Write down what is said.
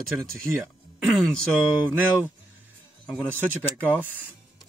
Turn it to here. So now I'm going to switch it back off.